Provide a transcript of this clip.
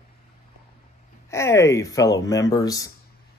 Hey, fellow members.